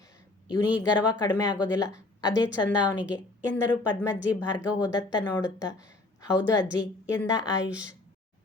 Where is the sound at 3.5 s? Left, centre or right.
Centre.